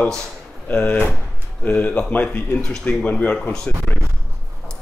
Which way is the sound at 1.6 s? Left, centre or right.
Left.